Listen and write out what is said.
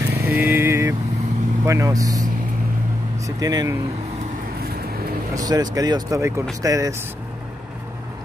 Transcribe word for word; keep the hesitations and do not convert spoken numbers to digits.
Y bueno, si tienen a sus seres queridos todavía con ustedes.